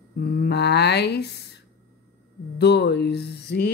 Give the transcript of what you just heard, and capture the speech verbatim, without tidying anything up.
Mais dois e.